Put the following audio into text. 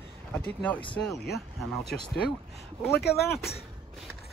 I did notice earlier, and I'll just do, look at that!